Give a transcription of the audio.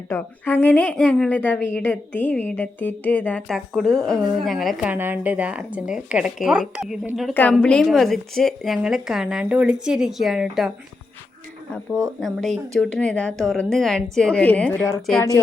കേട്ടോ. അങ്ങനെ ഞങ്ങളിതാ വീടെത്തിയിട്ട് ഇതാ തക്കുടു ഞങ്ങളെ കാണാണ്ട് ഇതാ അച്ഛന്റെ കിടക്കയിൽ കമ്പിളിയും പൊതിച്ച് ഞങ്ങളെ കാണാണ്ട് ഒളിച്ചിരിക്കുകയാണ് കേട്ടോ. അപ്പോൾ നമ്മുടെ ഇച്ചൂട്ടിനെ ഇതാ തുറന്ന് കാണിച്ചു തരികയാണ് ചേച്ചി.